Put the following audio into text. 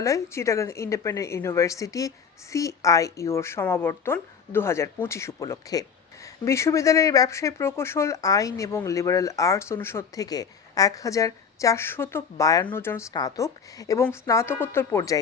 Chittagong independent university সিআইইউর সমাবর্তন 2025 উপলক্ষে বিশ্ববিদ্যালয়ের ব্যবসায় প্রকৌশল, আইন এবং লিবারেল আর্টস অনুষদ থেকে 1452 জন স্নাতক এবং স্নাতকোত্তর পর্যায়ে।